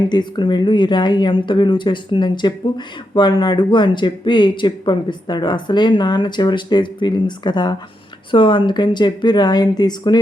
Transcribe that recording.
తీసుకుని వెళ్ళు, ఈ రాయి ఎంత విలువ చేస్తుందని చెప్పు, వాళ్ళని అడుగు అని చెప్పి చెప్పి పంపిస్తాడు. అసలే నాన్న చివరి స్టేజ్ ఫీలింగ్స్ కదా, సో అందుకని చెప్పి రాయిని తీసుకుని.